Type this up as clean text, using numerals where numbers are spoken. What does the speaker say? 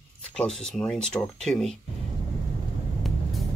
It's the closest marine store to me.